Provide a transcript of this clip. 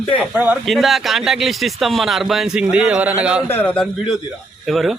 కింద contact list ఇస్తాం మన హర్భజన్ సింగ్ ద. ఎవరన్నా కావాలి. దాని వీడియో తీరా. ఎవరు?